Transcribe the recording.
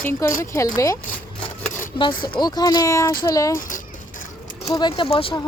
করবে, খেলবে। বাস ওখানে আসলে খুব একটা বসা।